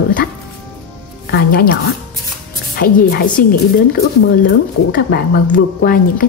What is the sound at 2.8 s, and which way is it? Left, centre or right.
Speech, left.